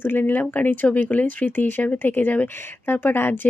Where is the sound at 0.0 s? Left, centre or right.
Left.